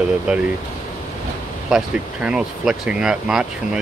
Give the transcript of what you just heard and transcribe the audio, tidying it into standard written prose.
The bloody plastic panels flexing that much from